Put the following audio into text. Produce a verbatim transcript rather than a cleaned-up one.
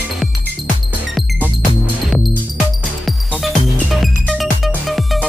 (no speech)